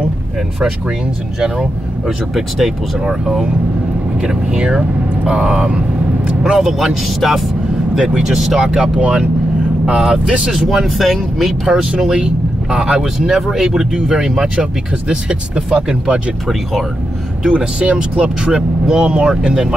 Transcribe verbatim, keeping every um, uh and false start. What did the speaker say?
And fresh greens in general. Those are big staples in our home. We get them here. Um, and all the lunch stuff that we just stock up on. Uh, this is one thing, me personally, uh, I was never able to do very much of because this hits the fucking budget pretty hard. Doing a Sam's Club trip, Walmart, and then my